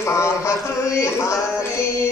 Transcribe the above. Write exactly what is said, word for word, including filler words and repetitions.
哈哈。